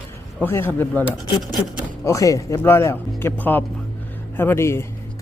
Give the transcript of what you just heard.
โอเคครับเรียบร้อยแล้วจึ๊บจึ๊บโอเค เรียบร้อยแล้ว เก็บขอบ ให้พอดี